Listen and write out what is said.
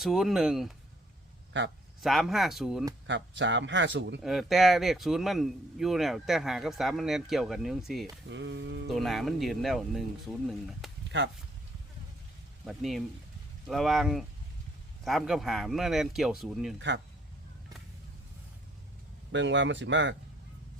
01 ครับ 350 ครับ350 เออแต่เลขศูนย์มันอยู่แล้วแต่หากับสามมันแน่นเกี่ยวกันอยู่จังซี่ ตัวหนามันยืนแล้ว101นะ ครับ บัดนี้ระหว่างสามกับหามันแน่นเกี่ยวศูนย์อยู่ ครับ เบิ่งว่ามันสิมาก